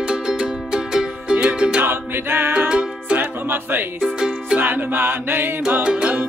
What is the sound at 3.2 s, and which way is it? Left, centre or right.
Music, right.